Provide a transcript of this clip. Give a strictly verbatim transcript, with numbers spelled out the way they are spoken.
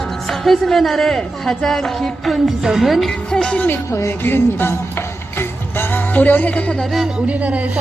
해수면 아래 가장 깊은 지점은 팔십 미터에 이릅니다. 보령 해저터널은 우리나라에서